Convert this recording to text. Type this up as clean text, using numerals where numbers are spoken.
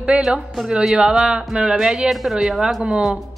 Pelo, porque lo llevaba, me lo lavé ayer, pero lo llevaba como